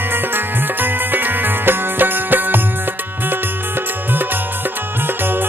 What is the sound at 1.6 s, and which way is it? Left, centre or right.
Music, right.